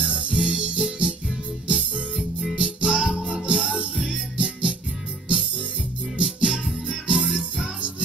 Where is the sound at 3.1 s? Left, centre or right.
Centre.